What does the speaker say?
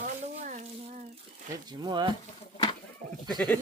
Tsis muaj.